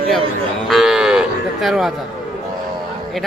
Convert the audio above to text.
এটা 13,000। এটা।